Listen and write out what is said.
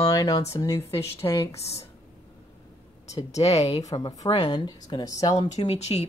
On some new fish tanks today from a friend who's going to sell them to me cheap.